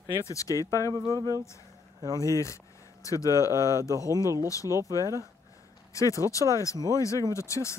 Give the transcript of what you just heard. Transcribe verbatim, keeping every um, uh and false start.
Hier heb je het skatepark bijvoorbeeld. En dan hier heb je de, uh, de honden losloopweide. Ik zeg het, Rotselaar is mooi, zeg. Je moet het juist.